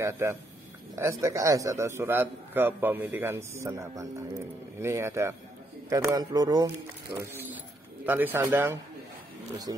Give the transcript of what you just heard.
Ada STKS atau surat kepemilikan senapan angin. Ini ada gantungan peluru, terus tali sandang, terus ini.